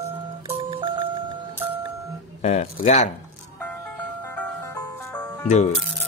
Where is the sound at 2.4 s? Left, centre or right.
Left.